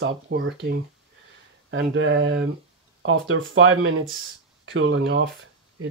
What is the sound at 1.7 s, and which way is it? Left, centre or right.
Speech, right.